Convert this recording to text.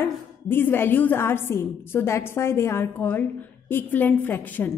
These values are same, so that's why they are called equivalent fraction.